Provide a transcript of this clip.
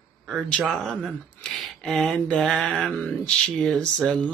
Her job, and she is a